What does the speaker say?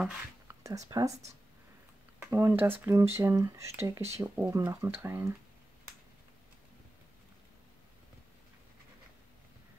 Das passt. Und das Blümchen stecke ich hier oben noch mit rein.